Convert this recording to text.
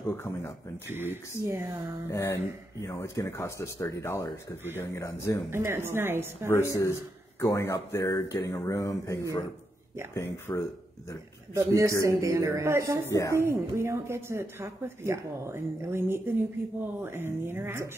Coming up in 2 weeks. Yeah. And, you know, it's going to cost us $30 because we're doing it on Zoom. And that's nice. Versus going up there, getting a room, paying for the But missing the interaction. But that's the thing. We don't get to talk with people and really meet the new people and the interaction.